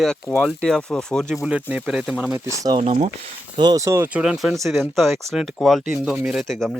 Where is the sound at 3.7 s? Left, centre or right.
Right.